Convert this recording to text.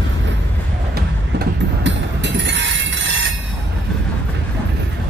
(no speech)